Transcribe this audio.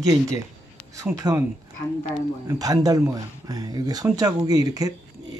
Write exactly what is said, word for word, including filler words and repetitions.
이게 이제 송편 반달 모양. 반달 모양. 예, 이게 손자국이 이렇게.